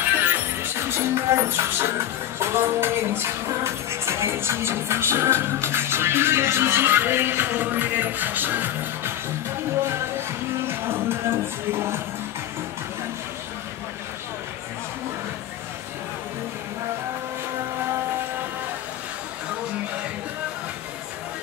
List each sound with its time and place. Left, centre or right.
0.0 s music: right
10.7 s music: right